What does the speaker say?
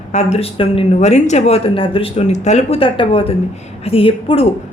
అదృష్టం నిన్ను వరించబోతుంది. అదృష్టం నీ తలుపు తట్టబోతుంది. అది ఎప్పుడు?